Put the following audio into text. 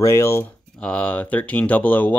Rail 13001.